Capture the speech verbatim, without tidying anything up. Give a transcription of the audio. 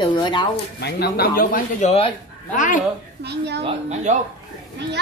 Dừa đâu. Mang năm năm vô bán cho vừa ơi. Mang vô. Mang vô. Rồi, mang vô. Mang vô.